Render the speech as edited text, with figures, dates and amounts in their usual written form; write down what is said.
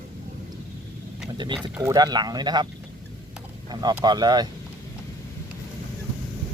มันจะมีสกรูด้านหลังนี้นะครับ หันออกก่อนเลย